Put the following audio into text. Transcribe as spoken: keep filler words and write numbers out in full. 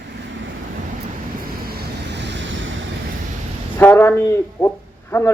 사람이 곧 하늘.